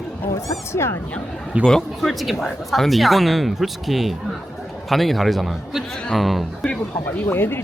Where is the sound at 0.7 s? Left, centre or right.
Left.